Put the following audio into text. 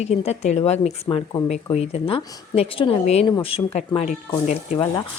ತೆಳುವಾಗಿ ಮಿಕ್ಸ್ ಮಾಡ್ಕೊಬೇಕು ಇದನ್ನು. ನೆಕ್ಸ್ಟು ನಾವೇನು ಮಶ್ರೂಮ್ ಕಟ್ ಮಾಡಿ ಇಟ್ಕೊಂಡಿರ್ತೀವಲ್ಲ.